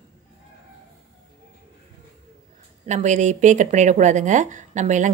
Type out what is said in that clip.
நம்ம இதை இப்போயே கட் பண்ணிடக்கூடாதுங்க. நம்ம எல்லாம்.